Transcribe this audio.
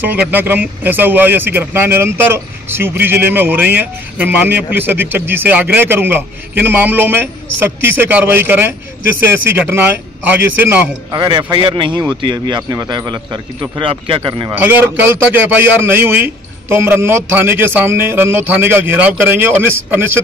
घटनाक्रम ऐसा हुआ है, ऐसी घटनाएं निरंतर शिवपुरी जिले में हो रही हैं। मैं माननीय पुलिस अधीक्षक जी से आग्रह करूंगा कि इन मामलों में सख्ती से कार्रवाई करें जिससे ऐसी घटनाएं आगे से ना हो। अगर एफआईआर नहीं होती, अभी आपने बताया बलात्कार की, तो फिर आप क्या करने वाले? अगर कल तक एफआईआर नहीं हुई तो हम रन्नौद थाने के सामने रन्नौद थाने का घेराव करेंगे और अनिश्चित।